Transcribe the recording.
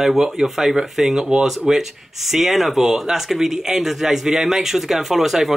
What your favourite thing was which Sienna bought. That's going to be the end of today's video. Make sure to go and follow us over on